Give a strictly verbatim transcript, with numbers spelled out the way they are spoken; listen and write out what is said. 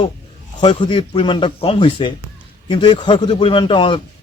ক্ষয়ক্ষতির পরিমাণটা কম হয়েছে, কিন্তু এই ক্ষয়ক্ষতির পরিমাণটা আমাদের।